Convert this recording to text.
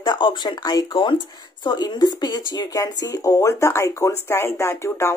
The option icons. So in this page you can see all the icon style that you download.